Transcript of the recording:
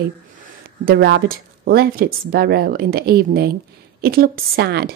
The rabbit left its burrow in the evening. It looked sad.